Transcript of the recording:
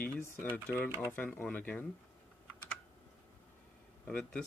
Keys turn off and on again. With this.